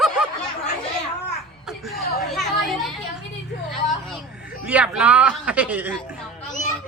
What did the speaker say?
เรียบร้อย